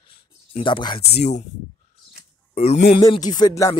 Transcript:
M ta pral di w, nou menm ki Fedlame.